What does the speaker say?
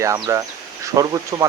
আমরা সর্বোচ্চ।